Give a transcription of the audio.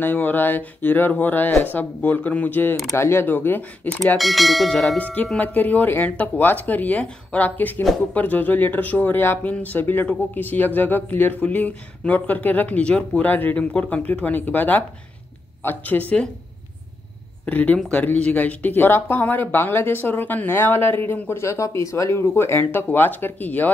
नहीं हो रहा है, एरर हो रहा है, ऐसा बोलकर मुझे गालियाँ दोगे। इसलिए आप इस वीडियो को ज़रा भी स्किप मत करिए और एंड तक वॉच करिए। और आपके स्क्रीन के ऊपर जो जो लेटर शो हो रहे हैं आप इन सभी लेटर को किसी एक जगह क्लियरफुली नोट करके रख लीजिए और पूरा redeem code complete होने के बाद आप अच्छे से रिडीम कर लीजिएगा, ठीक है। और आपको हमारे बांग्लादेश सर्वर का नया वाला रिडीम कोड चाहिए तो आप इस वाली वीडियो को एंड तक वॉच करके ये।